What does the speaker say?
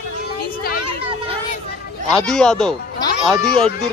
Aadi Yadav, Aadi.